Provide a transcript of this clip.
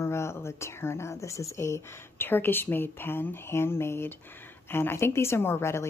Laterna. This is a Turkish-made pen, handmade, and I think these are more readily